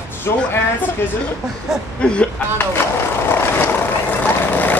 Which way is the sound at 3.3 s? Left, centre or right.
Left.